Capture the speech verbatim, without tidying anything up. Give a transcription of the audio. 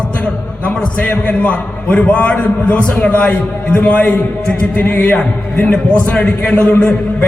പ്രവർത്തകർ, നമ്മുടെ സേവകന്മാർ ഒരുപാട് ദിവസങ്ങളായി ഇതുമായി ചുറ്റിത്തിരിയുകയാണ്. ഇതിന്റെ പോസ്റ്റർ അടിക്കേണ്ടതുണ്ട്.